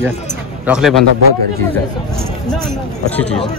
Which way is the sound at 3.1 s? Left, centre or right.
Centre.